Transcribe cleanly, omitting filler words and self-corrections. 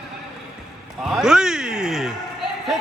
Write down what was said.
어이.